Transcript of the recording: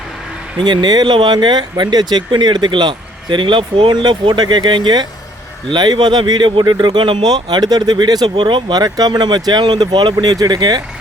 நீங்கள் நேரில் வாங்க, வண்டியை செக் பண்ணி எடுத்துக்கலாம். சரிங்களா? ஃபோனில் ஃபோட்டோ கேட்காங்க, லைவாக தான் வீடியோ போட்டுட்ருக்கோம். நம்ம அடுத்தடுத்த வீடியோஸை போடுறோம். மறக்காமல் நம்ம சேனல் வந்து ஃபாலோ பண்ணி வச்சுடுங்க.